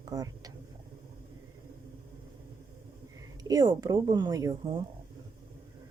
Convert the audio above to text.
Карт. І обробимо його.